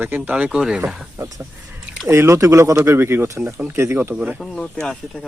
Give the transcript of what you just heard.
কিন্তু আমি করি না। আচ্ছা, এই লতিগুলো কত করে বিক্রি করছেন এখন? কেজি কত করে? এখন লতি 80 টাকা।